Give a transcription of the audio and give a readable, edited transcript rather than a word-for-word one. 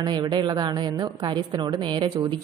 എവിടെയുള്ളതാണ് എന്ന് കാര്യസ്ഥനോട് നേരെ ചോദിക്കുക.